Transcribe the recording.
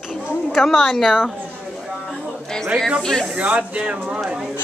Come on now. Make up your goddamn mind.